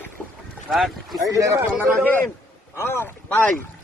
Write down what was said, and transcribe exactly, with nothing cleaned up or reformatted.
Bismillahirrahmanirrahim. Ah, bye.